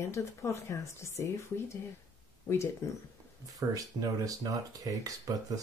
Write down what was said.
End of the podcast to see if we did. We didn't. First notice not cakes, but the